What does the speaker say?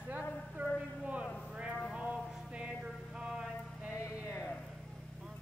7:31 Groundhog Standard Time AM.